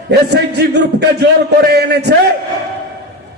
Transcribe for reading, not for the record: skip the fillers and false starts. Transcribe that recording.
SHG গ্রুপকে জোর করে এনেছে।